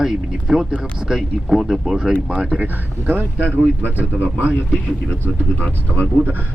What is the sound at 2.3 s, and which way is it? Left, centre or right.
Speech, right.